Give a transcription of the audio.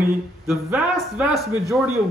The vast, vast majority of